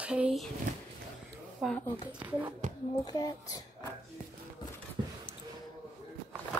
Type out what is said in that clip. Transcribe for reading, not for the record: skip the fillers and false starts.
Okay. Wow, okay. Look at.